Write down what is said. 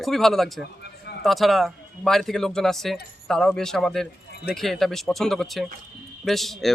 খুবই ভালো লাগছে। তাছাড়া বাইরে থেকে লোকজন আসছে, তারাও বেশ আমাদের দেখে এটা বেশ পছন্দ করছে বেশ।